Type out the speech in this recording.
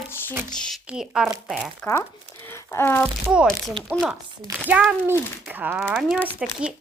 Пачечки Артека. Потім у нас Ямікамі, ось такі.